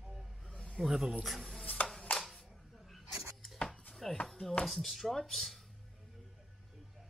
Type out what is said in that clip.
We'll have a look. Okay, now lay some stripes.